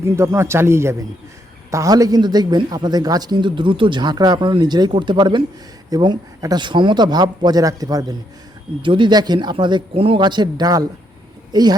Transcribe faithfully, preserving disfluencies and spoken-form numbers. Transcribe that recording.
কিন্তু আপনারা চালিয়ে যাবেন। তাহলে কিন্তু দেখবেন আপনাদের গাছ কিন্তু দ্রুত ঝাঁকড়া আপনারা নিজেরাই করতে পারবেন এবং একটা সমতা ভাব বজায় রাখতে পারবেন। যদি দেখেন আপনাদের কোনো গাছের ডাল এই।